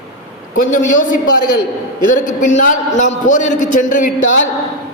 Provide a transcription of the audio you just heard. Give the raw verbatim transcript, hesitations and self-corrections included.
கொஞ்சம் யோசிப்பார்கள், இதற்கு பின்னால் நாம் போரிற்கு சென்று விட்டால்.